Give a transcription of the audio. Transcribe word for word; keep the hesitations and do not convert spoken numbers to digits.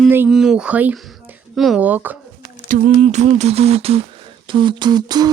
Не нюхай. Ну ок. Тун-тун-ту-ту-ту. Ту-ту-ту.